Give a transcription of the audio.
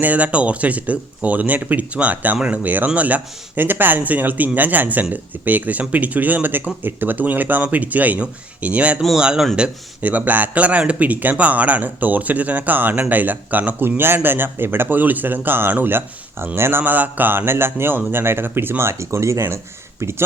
നേരെ ടോർച്ച് അടിച്ചിട്ട് ഓരോന്നായിട്ട് പിടിച്ച് മാറ്റാൻ വേണ്ടിയാണ്. വേറെ ഒന്നുമല്ല, ഇതിന്റെ പാരൻസ് ഞങ്ങൾ തിന്നാൻ ചാൻസ് ഉണ്ട്. ഇപ്പോൾ ഏകദേശം പിടിച്ചു പിടിച്ച് വരുമ്പോഴത്തേക്കും 8-10 കുഞ്ഞുങ്ങളിപ്പോൾ നമ്മൾ പിടിച്ച് കഴിഞ്ഞു. ഇനി അതിനകത്ത് മൂന്നാളിനുണ്ട്. ഇതിപ്പോൾ ബ്ലാക്ക് കളർ ആയതുകൊണ്ട് പിടിക്കാൻ പാടാണ്. ടോർച്ച് അടിച്ചിട്ട് തന്നെ കാണുന്നുണ്ടായില്ല. കാരണം കുഞ്ഞായതുകൊണ്ട് തന്നെ എവിടെ പോയി വിളിച്ചാലും കാണൂല. അങ്ങനെ നമ്മൾ അതാ കാണുന്ന എല്ലാത്തിനെയും ഒന്നും രണ്ടായിട്ടൊക്കെ പിടിച്ച് മാറ്റിക്കൊണ്ടിരിക്കുകയാണ്. പിടിച്ച്.